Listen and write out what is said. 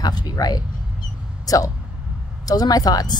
Have to be right. So those are my thoughts.